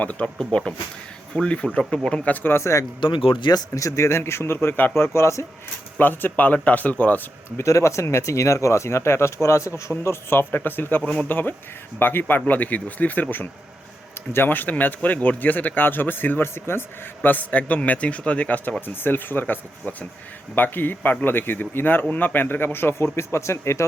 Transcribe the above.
আমাদের top to bottom fully full, top to bottom কাজ করা আছে, একদমই গর্জিয়াস। নিচের দিকে দেখেন কি সুন্দর করে কাটওয়ার্ক করা আছে, প্লাস হচ্ছে পার্লের টার্সেল করা আছে। ভিতরে পাচ্ছেন ম্যাচিং ইনার করা আছে, ইনারটা অ্যাটাচ করা আছে, খুব সুন্দর সফট একটা সিল্ক কাপড়ের মধ্যে হবে। বাকি পার্টগুলো দেখিয়ে দিব। স্লিভসের পোর্শন জামার সাথে ম্যাচ করে গর্জিয়াস একটা কাজ হবে, silver sequence plus একদম ম্যাচিং সুতা দিয়ে কাজটা পাচ্ছেন, সেলফ সুতার কাজ করতে পাচ্ছেন। বাকি পার্টগুলো দেখিয়ে দিব। ইনার, ওন্না, প্যান্টের কাপড় সহ 4 পিস পাচ্ছেন। এটা।